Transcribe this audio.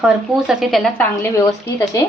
खरपूस असे त्याला चांगले व्यवस्थित असे.